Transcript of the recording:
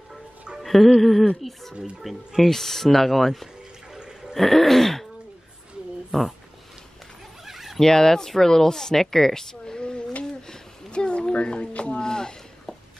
He's sleeping. He's snuggling. Oh. Yeah, that's for little Snickers. For.